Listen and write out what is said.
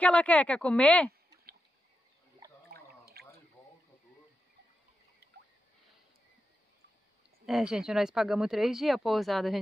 Que ela quer? Quer comer? É, gente, nós pagamos 3 dias a pousada. A gente